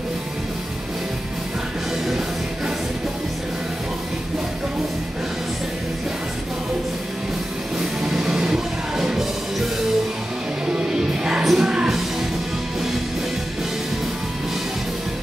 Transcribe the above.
That's right.